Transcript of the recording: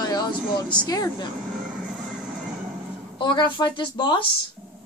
Oswald is scared now. Oh, I gotta fight this boss?